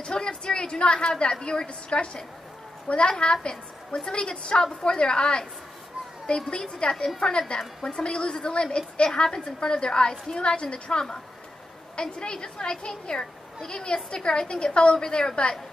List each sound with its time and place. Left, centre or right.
0.0 s a woman's voice: left
6.6 s a woman's voice: centre